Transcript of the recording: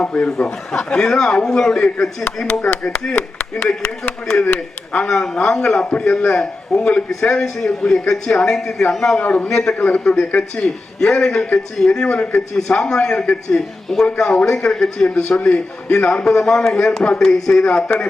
போயிருக்கோம். இதுதான் அவங்களுடைய கட்சி, திமுக கட்சி இன்றைக்கு இருக்கக்கூடியது. ஆனால் நாங்கள் அப்படி அல்ல. உங்களுக்கு சேவை செய்யக்கூடிய கட்சி அனைத்து இந்திய அண்ணா திராவிட முன்னேற்ற கழகத்துடைய கட்சி, ஏழைகள் கட்சி, எளியவர்கள் கட்சி, சாமானியர் கட்சி, உங்களுக்காக உழைக்கிற கட்சி என்று சொல்லி இந்த அற்புதமான ஏற்பாட்டை செய்த அத்தனை.